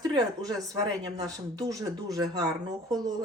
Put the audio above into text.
Каструля вже з варенням нашим дуже-дуже гарно охолола.